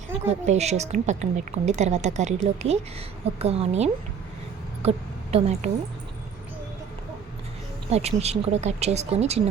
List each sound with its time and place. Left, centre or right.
0.3 s a woman's voice: right
7.9 s a woman's voice: right